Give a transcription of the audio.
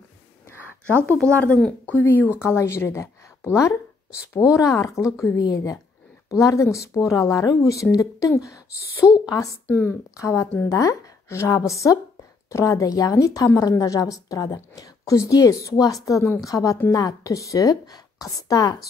Жалпы бұлардың көбеюі қалай жүреді? Бұлар спора арқылы көбейеді. Бұлардың споралары өсімдіктің су астын қабатында жабысып тұрады, яғни тамырында жабысып тұрады. Күзде су астының қабатына түсіп, қыста.